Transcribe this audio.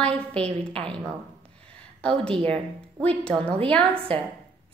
My favorite animal. Oh dear, we don't know the answer.